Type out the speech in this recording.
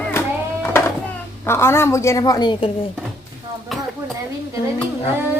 เอาน้ำบ่เย็นนะเพาะนี่กันเลย หอมไปหมดพุ่นแล้ววิ่งก็เลยวิ่งเลย